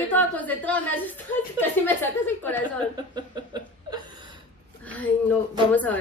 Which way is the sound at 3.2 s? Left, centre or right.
Centre.